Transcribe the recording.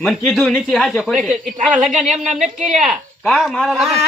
મને કીધું નથી હાચે કોઈ. એ તારા લગન એમ નામ નથી કર્યા. કા મારા લગન?